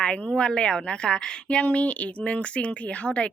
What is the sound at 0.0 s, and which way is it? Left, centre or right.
A woman's voice, centre.